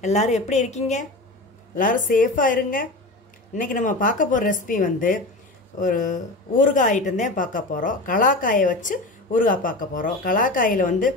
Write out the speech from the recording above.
எல்லோரும் எப்படி இருக்கீங்க? எல்லோரும் சேஃபாக இருங்க. இன்றைக்கி நம்ம பார்க்க போகிற ரெசிபி வந்து ஒரு ஊறுகாய் ஐட்டம் தான் பார்க்க போகிறோம். கலாக்காயை வச்சு ஊறுகாய் பார்க்க போகிறோம். கலாக்காயில் வந்து